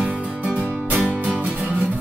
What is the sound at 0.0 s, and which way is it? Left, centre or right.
Music, right.